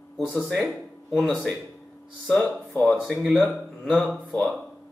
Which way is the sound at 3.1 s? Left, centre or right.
Centre.